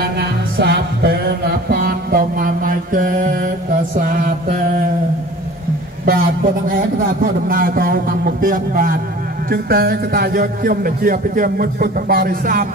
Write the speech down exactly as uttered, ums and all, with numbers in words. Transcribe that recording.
នំសព្វេលបន្តមមចេតសាតេ បាទ ប៉ុណ្ណឹងឯង កតាធ្វើដំណើរទៅខាងមុខទៀត បាទ ជាងតែកតាយកខ្ញុំដែលជាប្រជាមិត្តពុទ្ធបរិស័ទ។